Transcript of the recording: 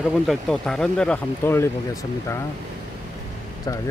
여러분들 또 다른 데로 한번 돌려보겠습니다. 자,